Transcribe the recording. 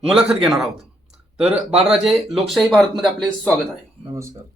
मुलाखत घेणार आहोत. तर बाळराजे, लोकशाही भारतमध्ये आपले स्वागत आहे. नमस्कार.